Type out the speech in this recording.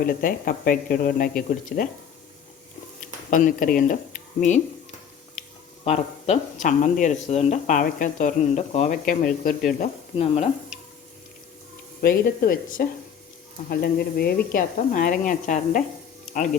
രാവിലത്തെ കപ്പയ്ക്കൂടെ ഉണ്ടാക്കി കുടിച്ചത്. പന്നിക്കറിയുണ്ട്, മീൻ വറുത്ത് ചമ്മന്തി അരച്ചതുണ്ട്, പാവയ്ക്ക തോരനുണ്ട്, കോവയ്ക്ക മെഴുക്കുപുരട്ടിയുണ്ട്. പിന്നെ നമ്മൾ വെയിലത്ത് വെച്ച് അല്ലെങ്കിൽ വേവിക്കാത്ത നാരങ്ങ അച്ചാറിന്റെ.